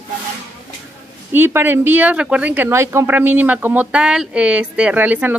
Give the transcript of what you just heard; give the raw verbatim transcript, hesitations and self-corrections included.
Y para envíos, recuerden que no hay compra mínima como tal, este, realizan los